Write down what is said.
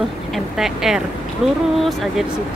MTR, lurus aja di situ.